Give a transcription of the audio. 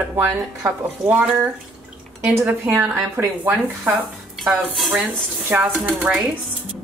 1 cup of water. Into the pan, I'm putting 1 cup of rinsed jasmine rice.